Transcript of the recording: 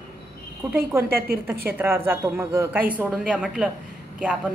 कुठेही कोणत्या तीर्थक्षेत्रावर जातो, मग काही सोडून द्या म्हटलं की आपण.